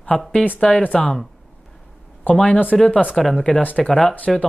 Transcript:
ハッピースタイルさん。狛江のスルーパスから抜け出してからシュート。